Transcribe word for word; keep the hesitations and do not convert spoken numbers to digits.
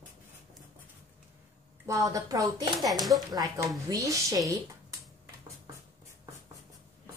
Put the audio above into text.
While the protein that look like a V shape.